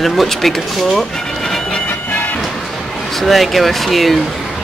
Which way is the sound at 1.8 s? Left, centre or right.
Left.